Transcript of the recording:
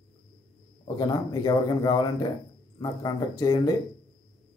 ఓకేనా? మీకు ఎవరికైనా కావాలంటే నాకు కాంటాక్ట్ చేయండి.